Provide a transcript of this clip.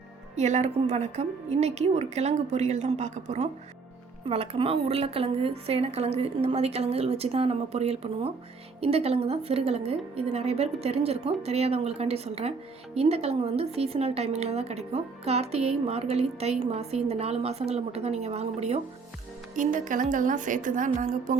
எல்லாருக்கும் வணக்கம். இன்றைக்கி ஒரு கிழங்கு பொரியல் தான் பார்க்க போகிறோம். வழக்கமாக உருளைக்கிழங்கு, சேனக்கிழங்கு இந்த மாதிரி கிழங்குகள் வச்சு தான் நம்ம பொரியல் பண்ணுவோம். இந்த கிழங்கு தான் சிறுகிழங்கு. இது நிறைய பேருக்கு தெரிஞ்சிருக்கும், தெரியாதவங்களுக்காண்டி சொல்கிறேன். இந்த கிழங்கு வந்து சீசனல் டைமிங்கில் தான் கிடைக்கும். கார்த்திகை, மார்கழி, தை, மாசி இந்த 4 மாதங்களில் மட்டும் தான் நீங்கள் வாங்க முடியும். இந்த கிழங்கெல்லாம் சேர்த்து தான் நாங்கள்